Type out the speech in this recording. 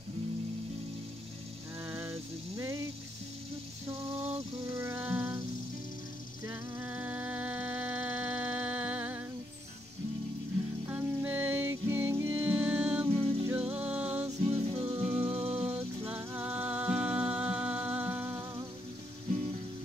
As it makes the tall grass dance. I'm making images with the clouds.